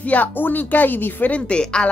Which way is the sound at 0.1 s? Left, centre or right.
Left.